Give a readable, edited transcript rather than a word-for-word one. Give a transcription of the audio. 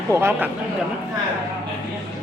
พวกเอากัดกันนะ